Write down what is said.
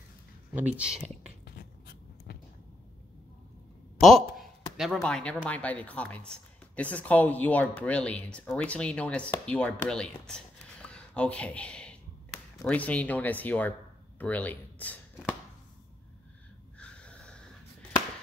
Let me check. Oh! Never mind by the comments. This is called You Are Brilliant. Originally known as You Are Brilliant. Okay. Originally known as You Are Brilliant.